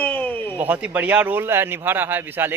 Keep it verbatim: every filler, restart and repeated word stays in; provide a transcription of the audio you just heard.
बहुत ही बढ़िया रोल निभा रहा है विशाल।